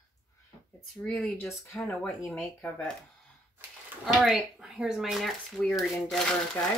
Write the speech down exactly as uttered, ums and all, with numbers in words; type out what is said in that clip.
It's really just kind of what you make of it. All right, here's my next weird endeavor, guys.